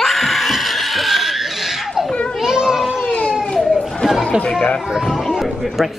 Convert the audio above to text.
Breakfast.